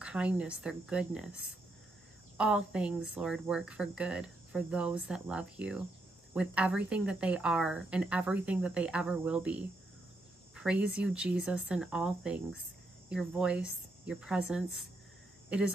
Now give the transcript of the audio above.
Kindness, their goodness. All things, Lord, work for good for those that love you with everything that they are and everything that they ever will be. Praise you, Jesus, in all things, your voice, your presence. It is